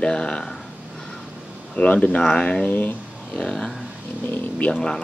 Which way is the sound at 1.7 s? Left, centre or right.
Left.